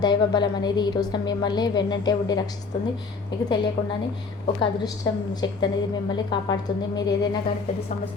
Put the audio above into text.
దైవ బలం అనేది ఈ రోజున మిమ్మల్ని వెన్నంటే ఉండి రక్షిస్తుంది. మీకు తెలియకుండానే ఒక అదృష్టం శక్తి అనేది మిమ్మల్ని కాపాడుతుంది. మీరు ఏదైనా కానీ పెద్ద సమస్య.